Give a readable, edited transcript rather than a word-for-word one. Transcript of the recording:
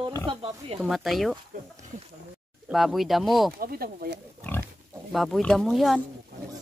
Tumatayo. Baboy damo. Baboy damo ba yan? Baboy damo yan.